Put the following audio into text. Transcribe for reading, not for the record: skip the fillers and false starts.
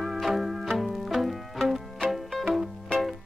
(no speech)